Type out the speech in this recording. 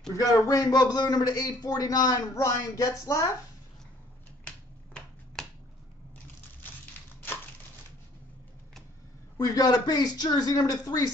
We've got a rainbow blue number to 849, Ryan Getzlaf. We've got a base jersey number to 3.